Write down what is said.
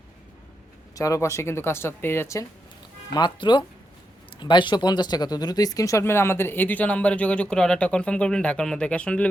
চারপাশে কিন্তু কাজটা পেয়ে যাচ্ছেন মাত্র 2250 টাকা। তো দ্রুত স্ক্রিনশট মেরে আমাদের এই দুইটা নাম্বারে যোগাযোগ করে অর্ডারটা কনফার্ম করবেন। ঢাকার মধ্যে ক্যাশ অন।